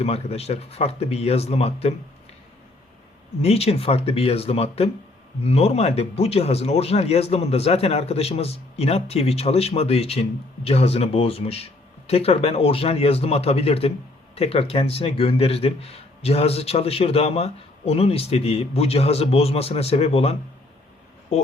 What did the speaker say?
Arkadaşlar. Farklı bir yazılım attım. Ne için farklı bir yazılım attım? Normalde bu cihazın orijinal yazılımında zaten arkadaşımız İnat TV çalışmadığı için cihazını bozmuş. Tekrar ben orijinal yazılım atabilirdim. Tekrar kendisine gönderirdim. Cihazı çalışırdı ama onun istediği, bu cihazı bozmasına sebep olan o.